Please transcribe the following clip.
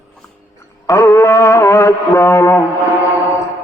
الله أكبر.